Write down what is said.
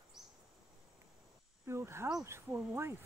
Build house for wife.